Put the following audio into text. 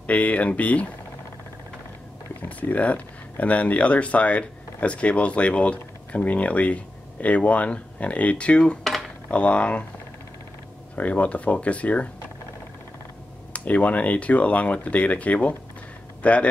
A and B. You can see that. And then the other side has cables labeled conveniently A1 and A2 along, sorry about the focus here, A1 and A2 along with the data cable. That